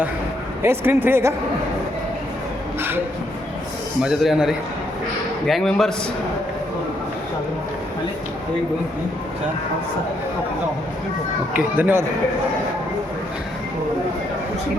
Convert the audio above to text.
हे स्क्रीन 3 आहे का? मजा तरी येणार आहे. गँग मेंबर्स, 1, 2, 3, 4, 5, 6. ओके, धन्यवाद.